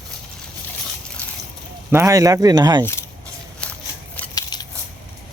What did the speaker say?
Nahai, lakri nahai.